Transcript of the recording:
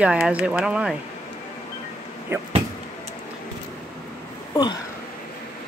Guy has it, why don't I? Yep. Ugh.